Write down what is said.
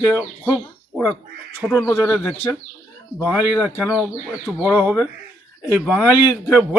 খুব ওরা ছোট নজরে দেখছে, বাঙালিরা কেন একটু বড় হবে, এই বাঙালিকে।